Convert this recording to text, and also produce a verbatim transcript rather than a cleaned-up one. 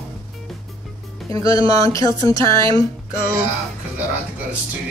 Gonna go to the mall and kill some time. Go. Yeah, because I don't have to go to studio.